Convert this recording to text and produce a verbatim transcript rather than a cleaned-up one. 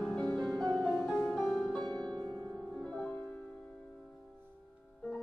(no speech)